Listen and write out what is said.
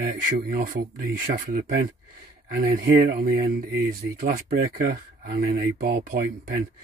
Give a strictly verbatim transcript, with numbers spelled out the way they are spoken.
uh, shooting off up the shaft of the pen. And then here on the end is the glass breaker and then a ballpoint pen.